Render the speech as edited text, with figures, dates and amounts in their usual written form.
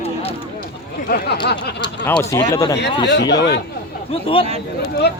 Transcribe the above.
เอาสีดแล้วตัวนั้นสีดสีแล้วเว้ย สุด